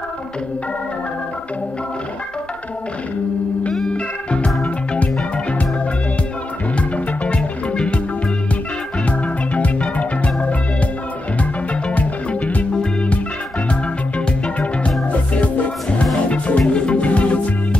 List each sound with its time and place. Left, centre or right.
3.9 s music: left
6.8 s music: left
9.0 s music: left
13.7 s music: left